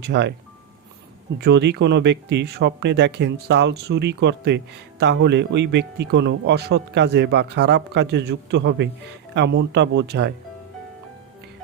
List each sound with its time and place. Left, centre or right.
0.0 s speech: right
1.4 s speech: right